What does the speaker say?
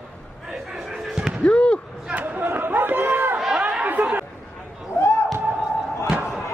You.